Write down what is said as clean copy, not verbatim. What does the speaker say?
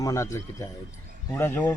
प्रमाणातलं किती आहे? थोडा जवळ.